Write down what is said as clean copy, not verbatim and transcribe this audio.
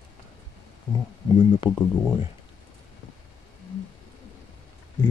Oh, maganda pagkagawa eh.